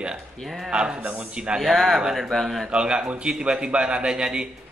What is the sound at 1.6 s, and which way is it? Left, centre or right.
Speech, centre.